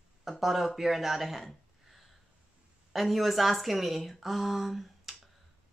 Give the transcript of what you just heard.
A bottle of beer in the other hand. And he was asking me,